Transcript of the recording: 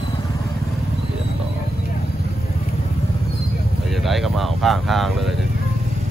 เรียนต่อ ไปจากไหนก็มาเอาข้างทางเลยเนี่ย